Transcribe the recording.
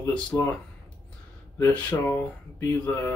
This law. This shall be the